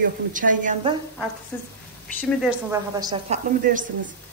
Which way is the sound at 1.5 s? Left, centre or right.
Centre.